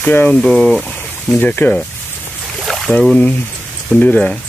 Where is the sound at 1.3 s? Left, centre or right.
Left.